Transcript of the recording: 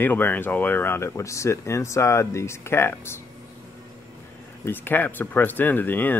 Needle bearings all the way around it, which sit inside these caps. These caps are pressed into the